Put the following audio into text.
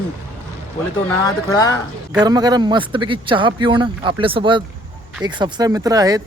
बोले तो नाद खुळा. गरमागरम मस्तपैकी चहा पिऊन आपल्यासोबत एक सबस्क्राईब मित्र आहेत.